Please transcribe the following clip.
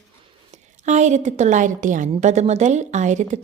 1950 മുതൽ ആയിരത്തി